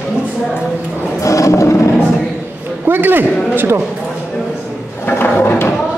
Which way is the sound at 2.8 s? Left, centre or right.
Right.